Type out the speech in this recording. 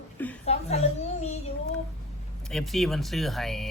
2 สลึงมีอยู่ FC มันซื้อให้